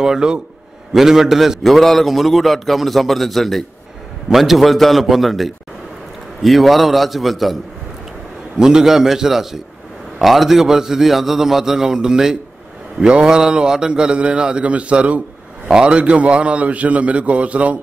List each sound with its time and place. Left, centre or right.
0.0 s a man's voice: centre
8.5 s a man's voice: centre; by 17.7 s right